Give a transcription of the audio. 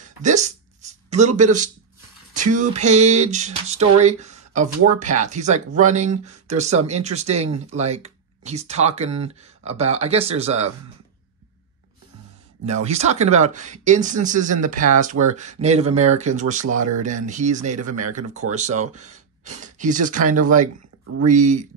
This little bit of two-page story of Warpath. He's like running. There's some interesting, like, he's talking about, I guess there's a, no, he's talking about instances in the past where Native Americans were slaughtered, and he's Native American, of course, so he's just kind of like